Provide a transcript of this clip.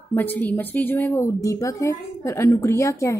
मछली, मछली जो है वो उद्दीपक है और अनुक्रिया क्या है?